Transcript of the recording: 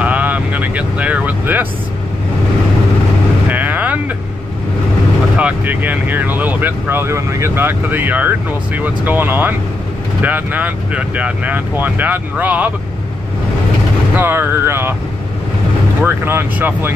I'm gonna get there with this, and I'll talk to you again here in a little bit, probably when we get back to the yard, and we'll see what's going on. Dad and Antoine, Dad and Rob are working on shuffling.